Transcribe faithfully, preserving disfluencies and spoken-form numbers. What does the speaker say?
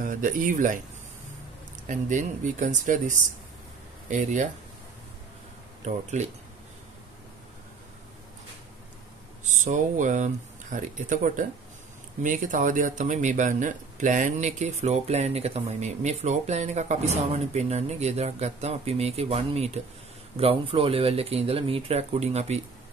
The eave line, and then we consider this area totally. So um, හරි, එතකොට මේකේ තව දෙයක් තමයි මේ බලන්න ප්ලෑන් එකේ ෆ්ලෝ ප්ලෑන් එක තමයි මේ මේ ෆ්ලෝ ප්ලෑන් එකක් අපි සාමාන්‍යයෙන් පෙන්වන්නේ ගෙදරක් ගත්තාම අපි මේකේ one meter ground floor level එකේ ඉඳලා මීටරයක් උඩින් අපි.